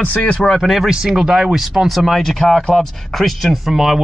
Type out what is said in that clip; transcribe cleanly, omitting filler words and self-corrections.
And see us, we're open every single day. We sponsor major car clubs. Christian from My